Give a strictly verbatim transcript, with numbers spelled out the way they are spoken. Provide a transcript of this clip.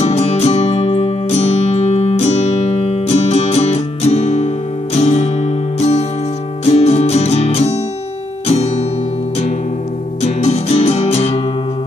(no speech)